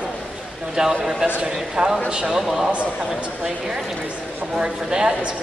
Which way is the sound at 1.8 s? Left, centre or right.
Right.